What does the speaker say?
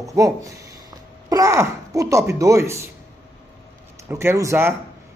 Bom, para o top 2, eu quero usar.